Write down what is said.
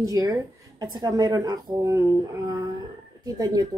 Ginger. At saka mayroon akong, kita niyo to.